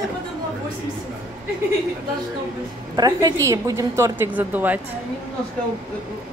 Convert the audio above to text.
Я подумала, 80 должно быть. Проходи, будем тортик задувать. Немножко.